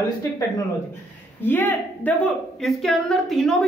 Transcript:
Holistic technology. ये देखो, इसके अंदर तीनों भी।